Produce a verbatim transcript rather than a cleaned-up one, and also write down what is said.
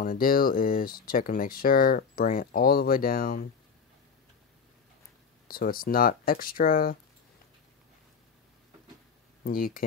Want to do is check and make sure, bring it all the way down so it's not extra. You can.